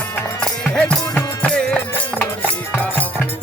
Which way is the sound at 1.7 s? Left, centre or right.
Left.